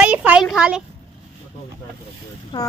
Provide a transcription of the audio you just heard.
ये फाइल उठा ले। हाँ।